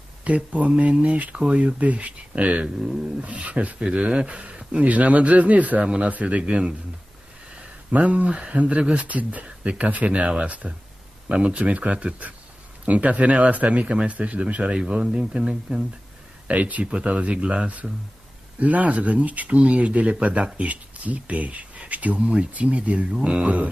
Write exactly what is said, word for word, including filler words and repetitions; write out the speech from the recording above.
Te pomenești că o iubești. E, ce spui de... Nici n-am îndrăznit să am un astfel de gând. M-am îndrăgostit de cafeneaua asta. M-am mulțumit cu atât. În cafeneaua asta mică mai stă și domnișoara Ivon din când în când. Aici îi pot auzi glasul. Lasă că nici tu nu ești de lepădat, ești chipeș, știi o mulțime de lucruri. Mm.